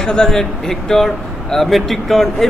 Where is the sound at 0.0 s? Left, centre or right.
Centre.